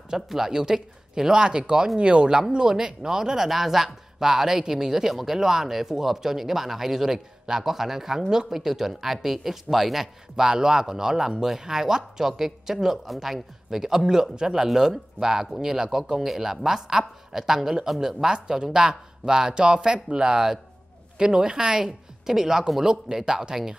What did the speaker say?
Rất là yêu thích. Thì loa thì có nhiều lắm luôn ấy, nó rất là đa dạng. Và ở đây thì mình giới thiệu một cái loa để phù hợp cho những cái bạn nào hay đi du lịch, là có khả năng kháng nước với tiêu chuẩn IPX7 này, và loa của nó là 12W cho cái chất lượng âm thanh về cái âm lượng rất là lớn, và cũng như là có công nghệ là bass up để tăng cái lượng âm lượng bass cho chúng ta, và cho phép là kết nối hai thiết bị loa cùng một lúc để tạo thành.